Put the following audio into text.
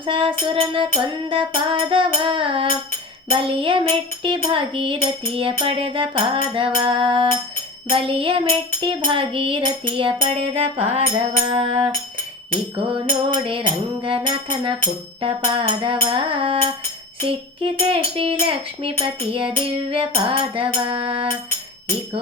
ಕಂಸಾಸುರನ ಕೊಂದ ಪಾದವ, ಬಲಿಯ ಮೆಟ್ಟಿ ಭಾಗೀರಥಿಯ ಪಡೆದ ಪಾದವ, ಬಲಿಯ ಮೆಟ್ಟಿ ಭಾಗೀರಥಿಯ ಪಡೆದ ಪಾದವ. ಇಕೋ ನೋಡೆ ರಂಗನಾಥನ ಪುಟ್ಟ ಪಾದವ, ಸಿಕ್ಕಿತೆ ಶ್ರೀಲಕ್ಷ್ಮೀಪತಿಯ ದಿವ್ಯ ಪಾದವ. ಇಕೋ.